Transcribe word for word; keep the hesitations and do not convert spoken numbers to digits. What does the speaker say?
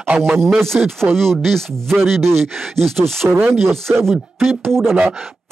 And my message for you this very day is to surround yourself with people that are